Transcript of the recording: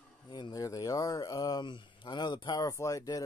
And there they are. I know the PowerFlite did